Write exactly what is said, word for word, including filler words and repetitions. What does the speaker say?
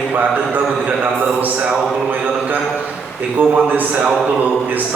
పాటిద్దాం. ఎందుకంటే అందరూ సేవకులమే కనుక ఎక్కువ మంది సేవకులు.